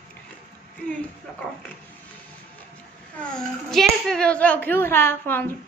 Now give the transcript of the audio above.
Lekker. Jennifer wil het ook heel graag, want